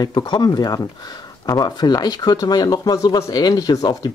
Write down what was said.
bekommen werden. Aber vielleicht könnte man ja nochmal sowas Ähnliches auf die